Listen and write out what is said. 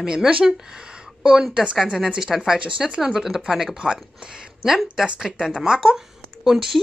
Mehl mischen. Und das Ganze nennt sich dann falsches Schnitzel und wird in der Pfanne gebraten. Ne? Das kriegt dann der Marco. Und hier